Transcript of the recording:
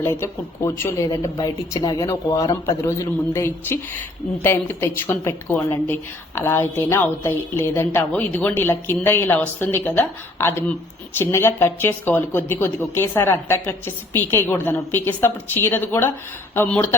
అయితే కుట్టుకోవచ్చు, లేదంటే బయట ఇచ్చినా కానీ ఒక వారం 10 రోజులు ముందే ఇచ్చి ఇన్ టైంకి తెచ్చుకొని పెట్టుకోవాలండి. అలా అయితేనే అవుతాయి, లేదంటే అవ్వవు. ఇదిగోండి ఇలా కింద ఇలా వస్తుంది కదా, అది చిన్నగా కట్ చేసుకోవాలి కొద్ది కొద్దిగా. ఒకేసారి అంతా కట్ చేసి పీకేయకూడదు అన్నమాట. పీకేస్తే అప్పుడు చీరది కూడా ముడత.